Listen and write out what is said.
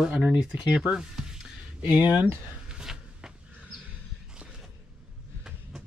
Underneath the camper, and